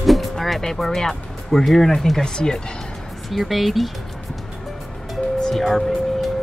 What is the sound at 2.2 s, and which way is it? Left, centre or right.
Speech, centre.